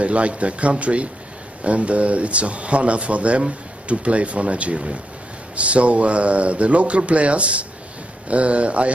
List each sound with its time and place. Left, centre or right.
0.0 s speech: right